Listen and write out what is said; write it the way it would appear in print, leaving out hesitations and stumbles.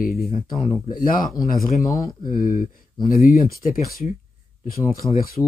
Les 20 ans. Donc là, on a vraiment, on avait eu un petit aperçu de son entrée en Verseau.